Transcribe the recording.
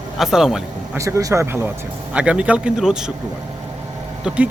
আসসালামু আলাইকুম, আশা করি সবাই ভালো আছেন। আগামীকাল কিন্তু রোজ শুক্রবার। তো কি